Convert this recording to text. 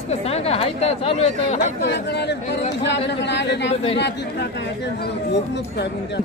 सांगा, हाय तर चालू आहे तर. झोपलोच काय?